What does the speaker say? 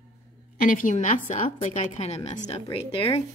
And if you mess up, like I kind of messed up right there,